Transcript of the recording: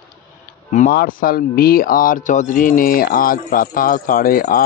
Marshal BR Chaudhary ने आज प्रातः 8:30।